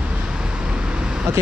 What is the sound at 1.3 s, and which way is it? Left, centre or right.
Speech, right.